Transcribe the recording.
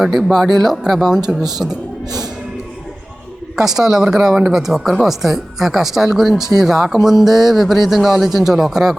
బాడీలో ప్రభావం చూపిస్తుంది. కష్టాలు ఎవరికి రావండి? ప్రతి ఒక్కరికి వస్తాయి. ఆ కష్టాల గురించి రాకముందే విపరీతంగా ఆలోచించాలి ఒక రకం.